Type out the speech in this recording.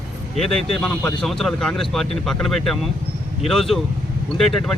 ఏదైతే మనం 10 సంవత్సరాలు కాంగ్రెస్ పార్టీని పక్కన పెట్టామో, ఈరోజు ఉండేటటువంటి